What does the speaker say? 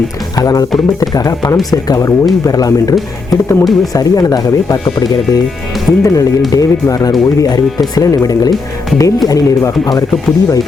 அதனால் குடும்பத்திற்காக பணம் சேர்க்க அவர் ஓய்வு பெறலாம் என்று எடுத்த முடிவு சரியானதாகவே பார்க்கப்படுகிறது. இந்த நிலையில் டேவிட் வார்னர் ஓய்வை அறிவித்த சில நிமிடங்களில் டெல்லி அணி நிர்வாகம் அவருக்கு புதிய வாய்ப்பு.